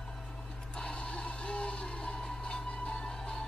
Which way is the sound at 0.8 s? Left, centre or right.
Left.